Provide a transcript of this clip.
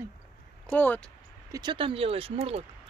Кот, ты что там делаешь, мурлык?